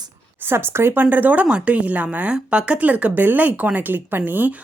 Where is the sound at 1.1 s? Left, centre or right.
Right.